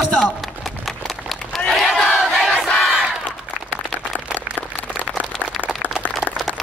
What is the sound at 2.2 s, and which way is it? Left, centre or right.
Crowd, centre.